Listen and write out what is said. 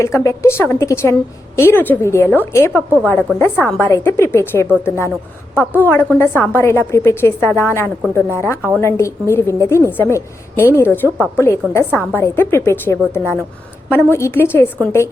Welcome back to Sravanthi kitchen. ఈరోజు వీడియోలో ఏ పప్పు వాడకుండా సాంబార్ అయితే ప్రిపేర్ చేయబోతున్నాను. పప్పు వాడకుండా సాంబార్ ఎలా ప్రిపేర్ చేస్తాదా అని అనుకుంటున్నారా? అవునండి, మీరు విన్నది నిజమే. నేను ఈరోజు పప్పు లేకుండా సాంబార్ అయితే ప్రిపేర్ చేయబోతున్నాను. మనము ఇడ్లీ చేసుకుంటే